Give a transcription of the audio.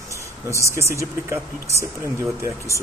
Não se esqueça de aplicar tudo que você aprendeu até aqui.